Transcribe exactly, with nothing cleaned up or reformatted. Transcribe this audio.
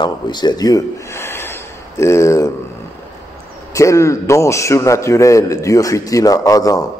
Obéissez à Dieu. Euh, quel don surnaturel Dieu fit-il à Adam?